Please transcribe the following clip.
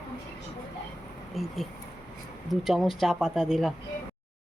এই যে 2 চামচ চা পাতা দিলাম।